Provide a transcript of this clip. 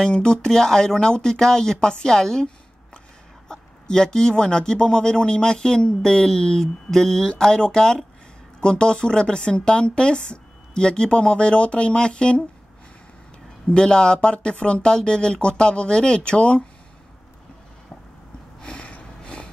Industria aeronáutica y espacial. Y aquí, bueno, aquí podemos ver una imagen del Aerocar con todos sus representantes. Y aquí podemos ver otra imagen de la parte frontal desde el costado derecho.